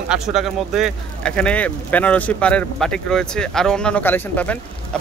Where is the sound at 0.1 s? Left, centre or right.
Centre.